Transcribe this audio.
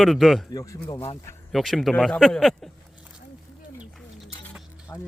더 욕심도 많다. 욕심도 많. 잡아요. 아니.